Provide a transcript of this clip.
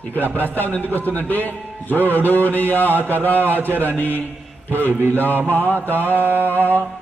ఇక్కడ ప్రస్తావన ఎందుకు వస్తుందంటే, జోడోనియా కరాచరణి ఠేవిలా మాతా.